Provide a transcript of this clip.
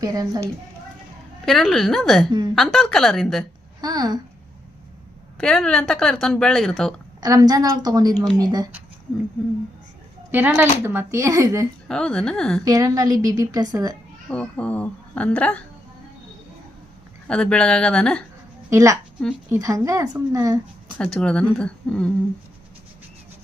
ಪೇರನ್ಲಲ್ಲಿ. ಪೇರನ್ಲಲ್ಲಿ ಅದು? ಅಂಥದ್ದು ಕಲರಿಂದ. ಹಾಂ. ಪೇರನ್ಲಲ್ಲಿ ಅಂತ ಕಲರ್ ಇರ್ತಾವ, ಬೆಳ್ಳಗಿರ್ತಾವ. ರಂಜಾನ್ದೊಳಗೆ ತೊಗೊಂಡಿದ್ ಮಮ್ಮಿ ಇದು. ಪೇರನ್ಲಲ್ಲಿ ಇದು, ಮತ್ತೆ ಏನಿದೆ? ಹೌದನ? ಪೇರನ್ಲಲ್ಲಿ BB+ ಅದ. ಓಹೋ, ಅಂದ್ರ ಅದು ಬೆಳಗಾಗದನ? ಇಲ್ಲ, ಇದು ಹಂಗ ಸುಮ್ಮನೆ. ಹಚ್ಕೊಳ್ಳೋದನದು. ಹ್ಞೂ.